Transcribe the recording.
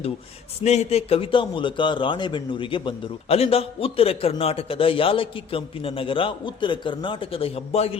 ಸ್ನೇಹಿತೆ ಕವಿತಾ ಮೂಲಕ ರಾಣೆಬೆನ್ನೂರಿಗೆ ಬಂದರು. ಅಲ್ಲಿಂದ ಉತ್ತರ ಕರ್ನಾಟಕದ ಯಾಲಕ್ಕಿ ಕಂಪಿನ ನಗರ, ಉತ್ತರ ಕರ್ನಾಟಕದ ಹೆಬ್ಬಾಗಿಲು.